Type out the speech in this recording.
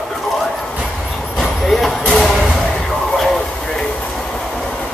ASCM Call is great.